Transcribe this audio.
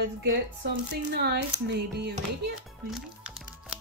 Let's get something nice. Maybe a Radiant, maybe.